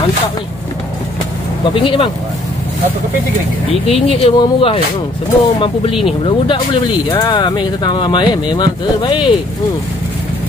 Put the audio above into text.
Mantap ni. Berapa ringgit ni bang? Satu keping RM3. RM3 je, murah-murah je. Semua mampu beli ni. Budak-budak boleh beli. Ha, mai kita tambah ramai eh. Memang terbaik.